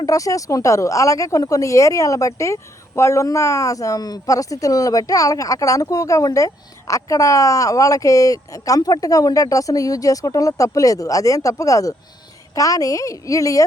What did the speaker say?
Dress వేసుకుంటారు. అలాగే కొన్ని కొన్ని ఏరియాలను బట్టి, వాళ్ళు ఉన్న పరిస్థితులను బట్టి వాళ్ళకి అక్కడ అనుకువగా ఉండే, అక్కడ వాళ్ళకి కంఫర్ట్గా ఉండే డ్రెస్సును యూజ్ చేసుకోవటంలో తప్పు లేదు, అదేం తప్పు కాదు. కానీ వీళ్ళు.